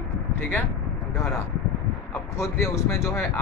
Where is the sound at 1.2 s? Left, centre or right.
Left.